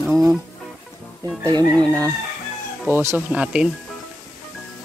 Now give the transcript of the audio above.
Ang tayo ninyo na poso natin.